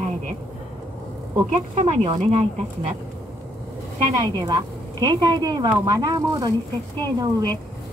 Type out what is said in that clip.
えです。お客様にお願いいたします。車内では携帯電話をマナーモードに設定の上。